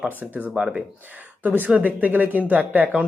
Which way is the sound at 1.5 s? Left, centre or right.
Right.